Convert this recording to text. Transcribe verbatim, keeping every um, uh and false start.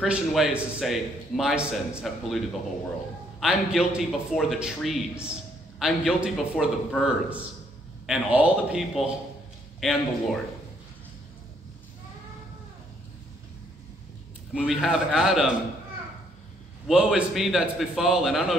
Christian way is to say, my sins have polluted the whole world. I'm guilty before the trees. I'm guilty before the birds and all the people and the Lord. And when we have Adam, woe is me that's befallen. I don't know.